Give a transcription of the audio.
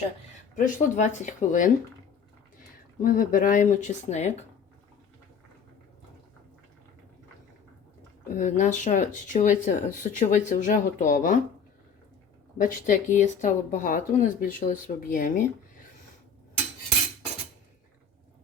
Пройшло 20 хвилин. Ми вибираємо чесник. Наша сочевиця вже готова. Бачите, як її стало багато, вона збільшилась в об'ємі.